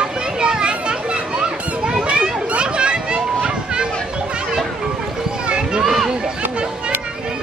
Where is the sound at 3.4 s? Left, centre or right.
Right.